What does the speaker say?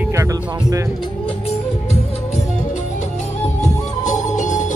Cattle farm पे।